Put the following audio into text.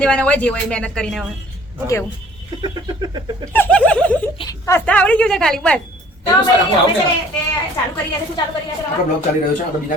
દેવાના હોય જે હોય મહેનત કરીને. હવે શું કેવું, હસતા આવડી ગયું છે ખાલી બસ. તો ભાઈ, અમે છે ને તે ચાલુ કરી રહ્યા છે. શું ચાલુ કરી રહ્યા છે? આપણો બ્લોગ ચાલી રહ્યો છે. આપણે બીના.